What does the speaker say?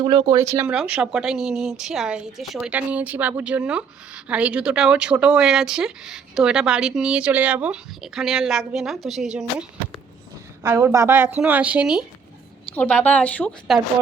এগুলো করেছিলাম রং, সব কটাই নিয়ে নিয়েছি। আর এই যে সোয়েটার নিয়েছি বাবুর জন্য, আর এই জুতোটা ওর ছোটো হয়ে গেছে, তো এটা বাড়িতে নিয়ে চলে যাব, এখানে আর লাগবে না, তো সেই জন্যে। আর ওর বাবা এখনও আসেনি, ওর বাবা আসুক তারপর।